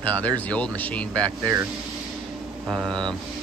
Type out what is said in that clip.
There's the old machine back there.